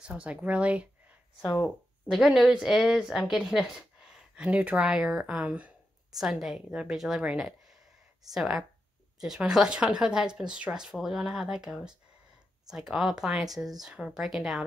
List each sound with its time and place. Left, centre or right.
0.0 s speech: centre
2.0 s speech: centre
4.4 s speech: centre
6.1 s speech: centre
8.3 s speech: centre